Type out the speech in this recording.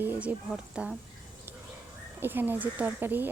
এই যে ভর্তা, এখানে যে তরকারি।